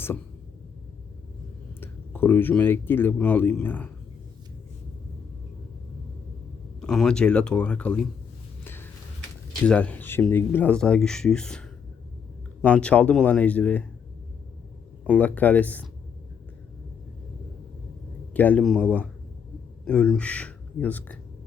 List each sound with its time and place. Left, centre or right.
1.8 s speech: centre
6.8 s speech: centre
8.6 s a sound: centre
9.6 s speech: centre
12.6 s speech: centre
15.0 s speech: centre
18.3 s speech: centre